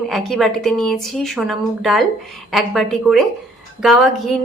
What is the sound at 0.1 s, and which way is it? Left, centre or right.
A woman's voice, centre.